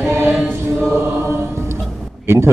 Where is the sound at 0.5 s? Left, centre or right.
Right.